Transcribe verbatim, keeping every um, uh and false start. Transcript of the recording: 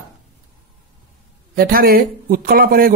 ଏଠାରେ ଉତ୍କଳ ପରେ।